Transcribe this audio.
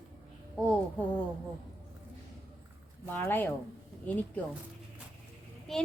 ഓ ഹോ ഹോ, വളയോ? എനിക്കോ?